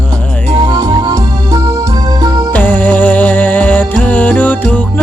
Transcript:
แต่เธอดูถูก